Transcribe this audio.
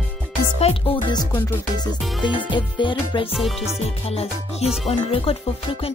Despite all these controversies, there is a very bright side to Seh Calaz. He is on record for frequent